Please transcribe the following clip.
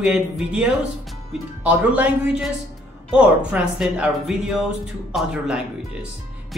Create videos with other languages or translate our videos to other languages.